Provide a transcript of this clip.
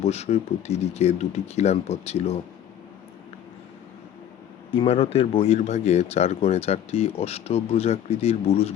অবশ্যই প্রতিদিকে দুটি খিলানপথ ছিল। ইমারতের বহির্ভাগে চার কোণে চারটি অষ্টভুজাকৃতির বুরুজ।